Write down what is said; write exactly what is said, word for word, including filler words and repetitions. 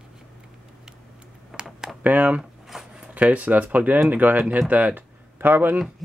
Bam. Okay, so that's plugged in. Go ahead and hit that power button.